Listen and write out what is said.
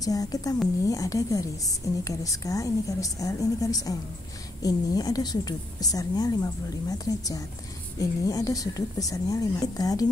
Kita ini ada garis, ini garis K, ini garis L, ini garis M. Ini ada sudut besarnya 55 derajat. Ini ada sudut besarnya 5. Kita di